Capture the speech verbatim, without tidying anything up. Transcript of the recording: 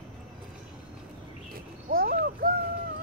Whoa, go!